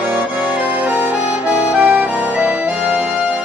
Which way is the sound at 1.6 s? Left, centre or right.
Right.